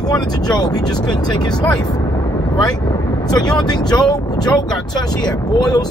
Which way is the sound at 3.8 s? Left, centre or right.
Left.